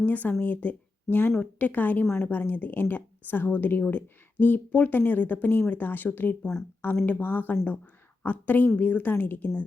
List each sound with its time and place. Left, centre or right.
0.0 s speech: left